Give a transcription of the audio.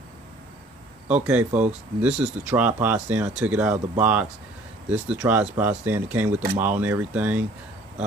Okay, folks, this is the tripod stand. I took it out of the box. This is the tripod stand that came with the model and everything.